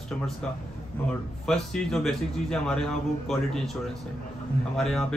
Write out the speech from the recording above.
Customers का। और first चीज़ जो बेसिक चीज़ है हमारे यहाँ वो क्वालिटी इंश्योरेंस है। हमारे यहाँ पे।